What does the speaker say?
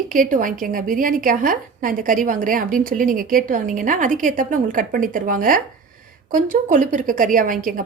கேட்டு வாங்கிக்கோங்க. பிரியாணிக்காக நான் இந்த கறி வாங்குறேன் அப்படின்னு சொல்லி நீங்கள் கேட்டு வாங்கினீங்கன்னா அதுக்கேற்றாப்புல உங்களுக்கு கட் பண்ணி தருவாங்க. கொஞ்சம் கொழுப்பு இருக்க கறியாக வாங்கிக்கோங்க.